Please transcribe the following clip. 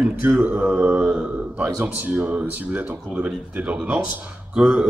Que, par exemple, si vous êtes en cours de validité de l'ordonnance, que